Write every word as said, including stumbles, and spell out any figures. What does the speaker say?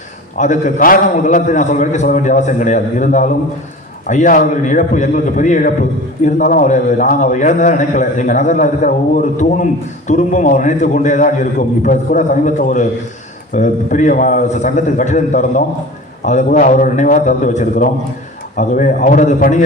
அதுக்கு காரணம் உங்களுக்கு எல்லாம் தெரியும், நான் சொல்ல வரைக்கும் சொல்ல வேண்டிய அவசியம் கிடையாது. இருந்தாலும் ஐயா அவர்களின் இழப்பு எங்களுக்கு பெரிய இழப்பு. இருந்தாலும் அவர் நாங்கள் அவர் இழந்ததாக நினைக்கல. எங்கள் நகரில் இருக்கிற ஒவ்வொரு தூணும் துரும்பும் அவர் நினைத்து கொண்டே தான் இருக்கும். இப்போ கூட சமீபத்தில் ஒரு அஹ், பெரிய வ- சங்கத்துக்கு கட்டிடம் திறந்தோம். அதை கூட அவரோட நினைவாக திறந்து வச்சிருக்கிறோம். ஆகவே அவரது பணியை.